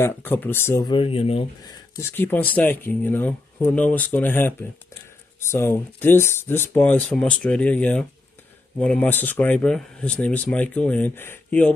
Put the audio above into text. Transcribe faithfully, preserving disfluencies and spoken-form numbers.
Got a couple of silver, you know. Just keep on stacking, you know. Who knows what's gonna happen. So this this bar is from Australia, yeah. One of my subscriber, his name is Michael, and he